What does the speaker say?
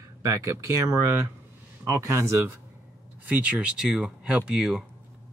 Backup camera, all kinds of features to help you.